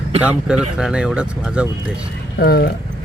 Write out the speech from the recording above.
काम करत राहणं एवढाच माझा उद्देश आहे.